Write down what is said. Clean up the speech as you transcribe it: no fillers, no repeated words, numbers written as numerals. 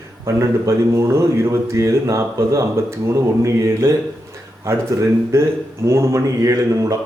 12 13 27 40 53 1 7. அடுத்து 2 3 மணி 7 நிமிடம்.